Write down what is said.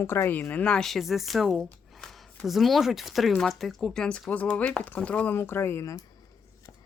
України? Наші ЗСУ зможуть втримати Куп'янськ-Вузловий під контролем України?